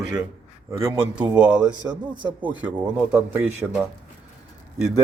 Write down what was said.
Вже ремонтувалося. Ну, це похеру, воно там тріщина іде.